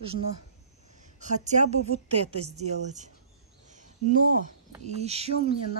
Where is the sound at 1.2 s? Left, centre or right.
Right.